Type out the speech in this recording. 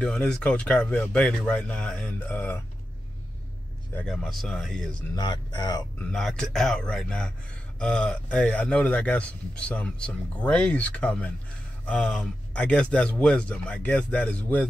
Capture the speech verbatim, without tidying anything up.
Doing? This is Coach Karvell Bailey right now, and uh, see, I got my son. He is knocked out, knocked out right now. Uh, hey, I noticed I got some some some grays coming. Um, I guess that's wisdom. I guess that is wisdom.